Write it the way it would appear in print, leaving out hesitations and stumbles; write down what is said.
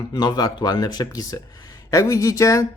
Nowe aktualne przepisy. Jak widzicie,